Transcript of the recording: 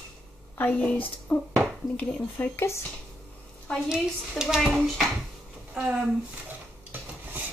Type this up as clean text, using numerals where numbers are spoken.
I used, oh, let me get it in focus. I used the range.